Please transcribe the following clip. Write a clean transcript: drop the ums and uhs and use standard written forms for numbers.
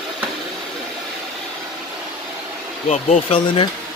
What, bolt fell in there?